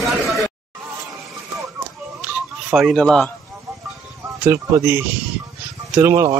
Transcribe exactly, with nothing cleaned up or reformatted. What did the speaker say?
ஃபைனலாக திருப்பதி திருமலை.